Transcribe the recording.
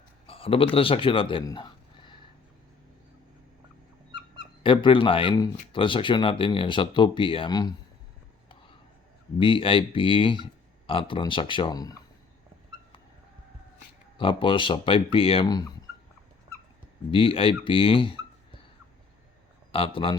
Ano ba transaction natin? April 9, transaction natin ngayon sa 2 p.m. VIP at transaction. Tapos sa 5 p.m., VIP at transaction.